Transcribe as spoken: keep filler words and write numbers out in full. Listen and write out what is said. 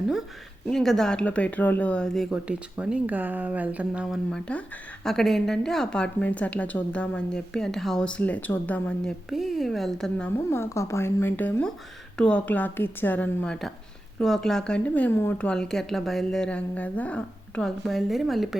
ఇంకా దారిలో పెట్రోల్ అది కొట్టించుకొని ఇంకా వెళ్తున్నాం అనమాట. అక్కడ ఏంటంటే అపార్ట్మెంట్స్ అట్లా చూద్దామని చెప్పి, అంటే హౌస్లే చూద్దామని చెప్పి వెళ్తున్నాము. మాకు అపాయింట్మెంట్ ఏమో టూ ఓ క్లాక్ ఇచ్చారనమాట. టూ ఓ క్లాక్ అంటే మేము ట్వెల్వ్కి అట్లా బయలుదేరాం కదా, ట్వెల్వ్కి బయలుదేరి మళ్ళీ.